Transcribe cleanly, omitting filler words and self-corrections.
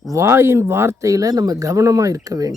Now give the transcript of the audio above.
வாயின் வார்த்தையில் நம்ம கவனமாக இருக்க வேண்டும்.